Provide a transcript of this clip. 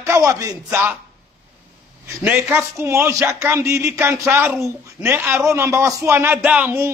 Kawapvendza. Na eka siku moja, ka mbili, ka ntraru, ne arono amba wasi wanadamu.